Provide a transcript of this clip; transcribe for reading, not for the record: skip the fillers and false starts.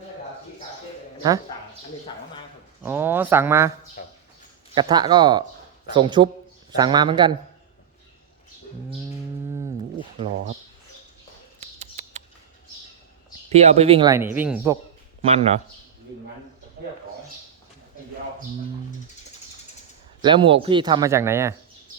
ฮะ สั่งอันนี้สั่งมาครับ อ๋อ สั่งมา ครับ กระทะก็ส่งชุบ สั่งมาเหมือนกัน อู้หล่อครับ พี่เอาไปวิ่งอะไรนี่ วิ่งพวกมันเหรอ วิ่งมันกับเรียกของอย่างเดียว แล้วหมวกพี่ทำมาจากไหนอ่ะ